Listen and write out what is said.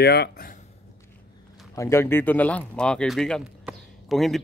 Kaya hanggang dito na lang, mga kaibigan. Kung hindi